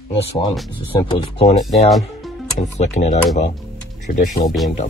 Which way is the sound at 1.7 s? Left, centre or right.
Centre.